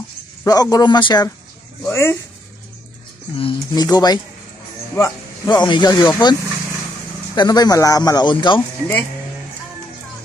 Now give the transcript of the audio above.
Wara ko guro masyar. Wa eh. Migo bay? Wa. Wa, migo gihapon. Ano bay, malaon kaw? Hindi.